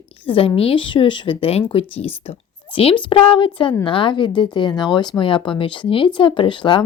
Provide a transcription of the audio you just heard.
і заміщую швиденько тісто. З цим справиться навіть дитина. Ось моя помічниця прийшла.